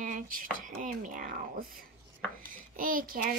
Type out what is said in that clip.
Hey, meows. Hey, cat.